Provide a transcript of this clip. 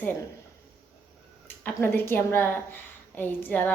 আপনাদের কি আমরা এই যারা।